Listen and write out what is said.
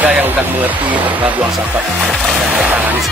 Yang udah mengerti tentang buang sampah. Tangani.